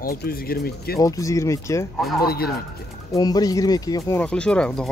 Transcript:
622 622 11 22. 11 22 ga qo'ng'iroq qilishaveradi, xudo.